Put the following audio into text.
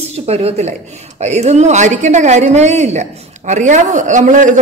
പരുവത്തിലായി. ഇതൊന്നും അരിക്കേണ്ട കാര്യമേ ഇല്ല. അറിയാതെ നമ്മൾ ഇത്.